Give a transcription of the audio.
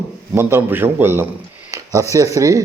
మంత్రం విషయంకు వెళ్దాం. అస్య శ్రీ.